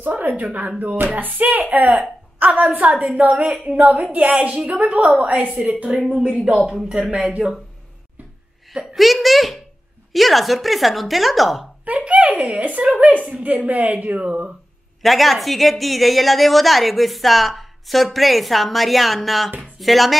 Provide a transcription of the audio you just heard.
Sto ragionando ora. Se avanzate 9, 9, 10, come può essere tre numeri dopo intermedio? Quindi io la sorpresa non te la do. Perché? È solo questo intermedio. Ragazzi, che dite? Gliela devo dare questa sorpresa a Marianna? Sì. Se la